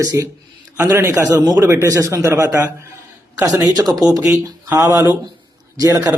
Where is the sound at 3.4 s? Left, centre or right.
Right.